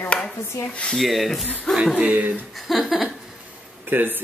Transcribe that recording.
Your wife was here? Yes, I did. Because